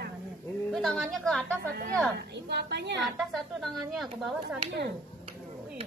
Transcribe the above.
Itu tangannya ke atas satu ya. Ibu apanya? Ke atas satu tangannya, ke bawah satu.